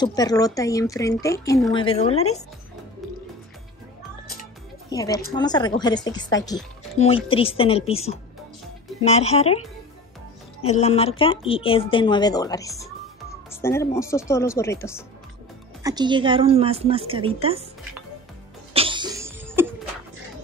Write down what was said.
Su perlota ahí enfrente en $9. Y a ver, vamos a recoger este que está aquí. Muy triste en el piso. Mad Hatter es la marca y es de $9. Están hermosos todos los gorritos. Aquí llegaron más mascaditas.